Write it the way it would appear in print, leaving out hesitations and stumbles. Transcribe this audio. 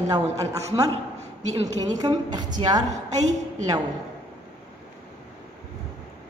اللون الأحمر، بإمكانكم اختيار أي لون.